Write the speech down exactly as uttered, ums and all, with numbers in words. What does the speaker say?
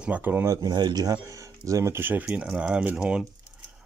معكرونات من هاي الجهة. زي ما أنتم شايفين أنا عامل هون.